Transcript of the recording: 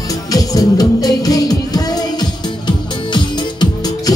一陣共地聽與聽。